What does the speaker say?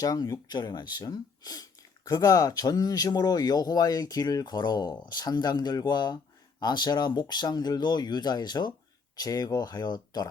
장 6절의 말씀. 그가 전심으로 여호와의 길을 걸어 산당들과 아세라 목상들도 유다에서 제거하였더라.